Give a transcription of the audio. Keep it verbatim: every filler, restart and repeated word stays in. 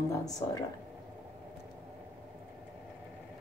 Ondan sonra.